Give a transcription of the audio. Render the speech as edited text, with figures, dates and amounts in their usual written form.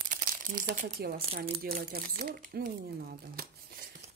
Не захотела с вами делать обзор, ну и не надо.